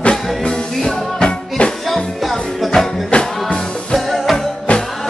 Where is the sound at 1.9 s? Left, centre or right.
Centre.